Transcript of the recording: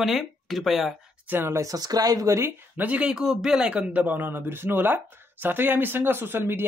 भने कृपया च्यानललाई सब्स्क्राइब गरी नजिकैको बेल आइकन दबाउन नबिर्सनुहोला। साथै हामीसँग सोसल मिडिया।